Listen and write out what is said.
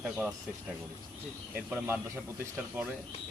করার চেষ্টা করি। এরপরে মাদ্রাসা প্রতিষ্ঠার পরে।